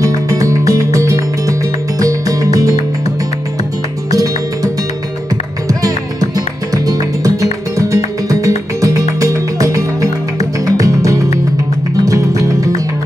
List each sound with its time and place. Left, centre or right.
0.0 s music: right
5.7 s music: right